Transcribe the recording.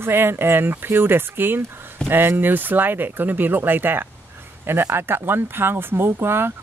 And peel the skin and you slide it, gonna be look like that. And I got 1 pound of Mogua.